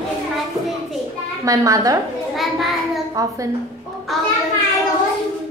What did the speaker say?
In my city. My mother My mother often often goes.